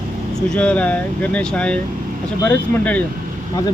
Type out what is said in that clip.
सुजल आहे, गणेश आहे, असे बरेच मंडळी आहेत. माझं.